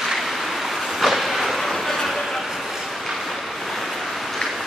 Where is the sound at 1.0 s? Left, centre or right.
Centre.